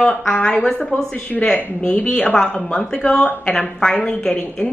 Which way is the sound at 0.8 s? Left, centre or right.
Centre.